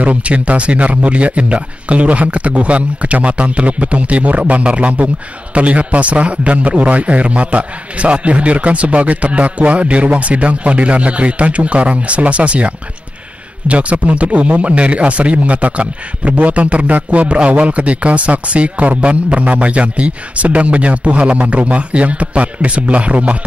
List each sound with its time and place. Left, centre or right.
0.0 s speech: right